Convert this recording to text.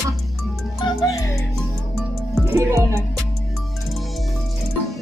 Sige na.